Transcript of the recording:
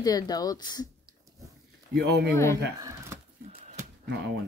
The adults. You owe me one pack. No, I won.